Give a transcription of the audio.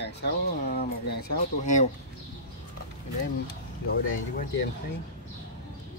1.600 tô heo. Để em gọi đèn cho quý anh chị em thấy.